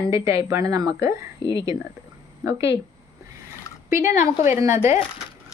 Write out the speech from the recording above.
രണ്ട് ടൈപ്പാണ് നമുക്ക് ഇരിക്കുന്നത്. ഓക്കെ, പിന്നെ നമുക്ക് വരുന്നത്